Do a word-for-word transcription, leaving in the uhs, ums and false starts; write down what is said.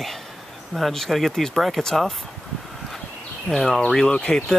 Now I just gotta get these brackets off and I'll relocate them.